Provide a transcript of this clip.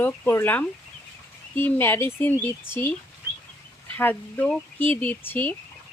করলাম, কি মেডিসিন দিচ্ছি, খাদ্য কি দিচ্ছি।